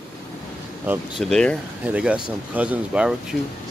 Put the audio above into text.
Up to there. Hey, they got some Cousins Barbecue.